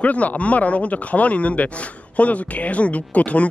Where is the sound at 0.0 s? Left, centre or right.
Left.